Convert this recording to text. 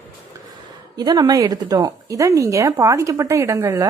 இதை நம்ம எடுத்துட்டோம். இதை நீங்கள் பாதிக்கப்பட்ட இடங்களில்